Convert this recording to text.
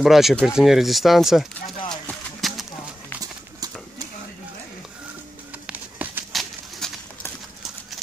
Braccio per tenere distanza.